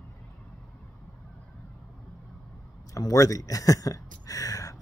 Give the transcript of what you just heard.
I'm worthy.